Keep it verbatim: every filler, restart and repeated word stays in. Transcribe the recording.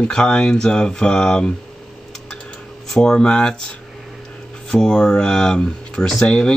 Kinds of um, formats for um, for saving.